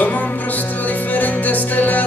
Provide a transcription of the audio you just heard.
Toma un rostro diferente a este lado.